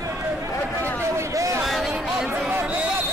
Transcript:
Marlene Anzia.